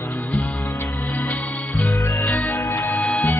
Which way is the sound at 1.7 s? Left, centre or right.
Left.